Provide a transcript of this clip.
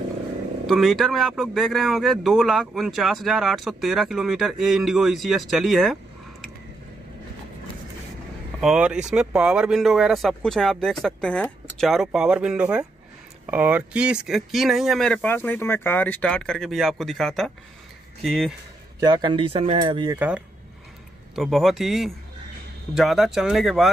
तो मीटर में आप लोग देख रहे होंगे 2,49,813 किलोमीटर ये इंडिगो ECS चली है। और इसमें पावर विंडो वगैरह सब कुछ है, आप देख सकते हैं, चारों पावर विंडो है। और की नहीं है मेरे पास, नहीं तो मैं कार स्टार्ट करके भी आपको दिखाता कि क्या कंडीशन में है अभी ये कार। तो बहुत ही ज़्यादा चलने के बाद।